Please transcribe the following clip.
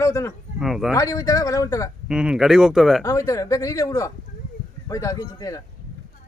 ಹೌದಾ? ಗಾಡಿ ಹೋಯ್ತವೆ, ಹೊಲ ಹೋಯ್ತವೆ. ಹ್ಞೂ, ಗಾಡಿಗೆ ಹೋಗ್ತವೆ. ಹಾಂ, ಹೋಯ್ತವೆ. ಬೇಕಾದ್ರೆ ಈಗಲೇ ಬಿಡುವ, ಹೋಯ್ತಾ, ಅದಕ್ಕೇನು ಚಿಂತೆ ಇಲ್ಲ.